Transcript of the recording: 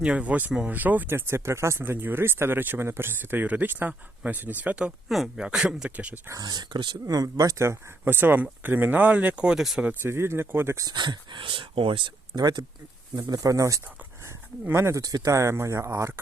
8 жовтня, це прекрасний день юриста. До речі, у мене перша освіта юридична, у мене сьогодні свято. Ну, як, таке щось. Коротше, ну, бачите, ось вам кримінальний кодекс, воно цивільний кодекс. Ось. Давайте, напевно, ось так. Мене тут вітає моя арка.